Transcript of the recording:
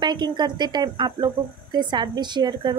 Packing करते time आप लोगों के साथ भी शेयर करूँ।